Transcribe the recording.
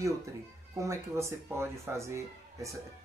Filtre. Como é que você pode fazer essa?